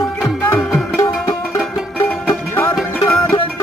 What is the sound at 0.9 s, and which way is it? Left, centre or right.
Music, left.